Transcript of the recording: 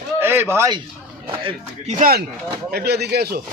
এই ভাই কিষান, একটু এদিকে এসো।